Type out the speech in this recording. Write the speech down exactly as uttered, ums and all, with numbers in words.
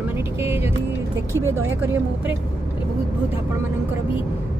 ମାନେ ଟିକେ ଯଦି ଦେଖିବେ, ଦୟା କରିବେ ମୋ ଉପରେ, ତାହେଲେ ବହୁତ ବହୁତ ଆପଣମାନଙ୍କର ବି।